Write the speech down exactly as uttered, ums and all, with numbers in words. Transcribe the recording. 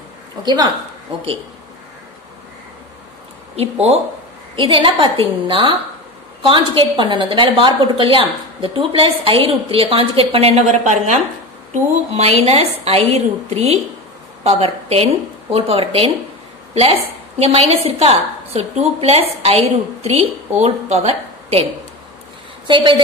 ஓகேவா? ஓகே, இப்போ இது என்ன பாத்தீங்கன்னா கான்ஜுகேட் பண்ணணும். இந்த மேல பார் போட்டுக்கோ இல்லையா? இந்த two plus i root three conjugate பண்ண என்ன வர பாருங்க. Two minus i root three power ten whole power ten plus இங்க மைனஸ் இருக்கா? So two plus i root three whole power ten. So இப்போ இது.